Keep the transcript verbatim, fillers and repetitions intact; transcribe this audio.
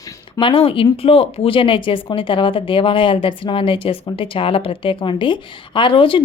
మనం ఇంట్లో పూజ అనేది చేసుకుని తర్వాత దేవాలయాల దర్శనం అనేది చేసుకుంటే చాలా ప్రత్యేకం అండి. ఆ రోజు.